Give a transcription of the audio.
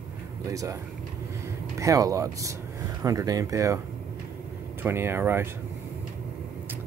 These are Powerlights, 100 amp hour, 20 hour rate.